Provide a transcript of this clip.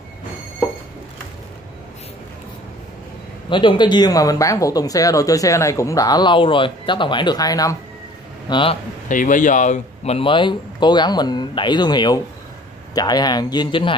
Nói chung cái duyên mà mình bán phụ tùng xe, đồ chơi xe này cũng đã lâu rồi, chắc tầm khoảng được 2 năm. Đó, thì bây giờ mình mới cố gắng mình đẩy thương hiệu, chạy hàng zin chính hãng.